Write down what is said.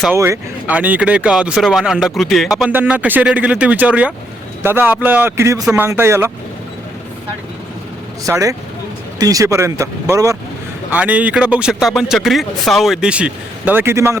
साहो आहे आणि इकडे एक दुसरं वाण अंडाकृती आहे. आपण त्यांना कसे रेट गेले ते विचारूया. दादा, आपला किती मागता याला? 350पर्यंत, बरोबर. आणि इकडे बघू शकता आपण चक्री साहो आहे देशी. दादा, किती मागता?